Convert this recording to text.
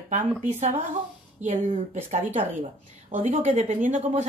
Pan pizza abajo y el pescadito arriba. Os digo que dependiendo cómo